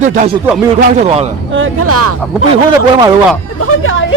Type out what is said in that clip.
ဒိုင်ဆိုသူကမေထားထွက်သွားတယ် အဲခလာ မပေးဟိုးတဲ့ပွဲမှာတော့ မဟုတ်ကြ။